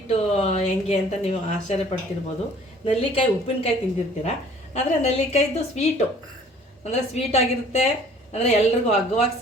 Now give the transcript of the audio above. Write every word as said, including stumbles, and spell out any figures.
ಹೆಂಗೆ ಅಂತ ನೀವು ಆಶ್ಚರ್ಯ ಪಡ್ತಿರ್ಬೋದು. ನೆಲ್ಲಿಕಾಯಿ ಉಪ್ಪಿನಕಾಯಿ ತಿಂದಿರ್ತೀರ, ಆದರೆ ನೆಲ್ಲಿಕಾಯಿದು ಸ್ವೀಟು ಅಂದರೆ ಸ್ವೀಟ್ ಆಗಿರುತ್ತೆ, ಅಂದರೆ ಎಲ್ರಿಗೂ ಅಗ್ಗವಾಗಿ.